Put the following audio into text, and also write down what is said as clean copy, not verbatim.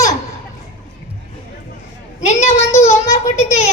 ನಿನ್ನೆ ಒಂದು ಹೋಮ್ವರ್ಕ್ ಕೊಟ್ಟಿದ್ದೆ.